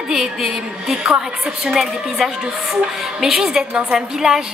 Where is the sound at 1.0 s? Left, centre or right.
Centre.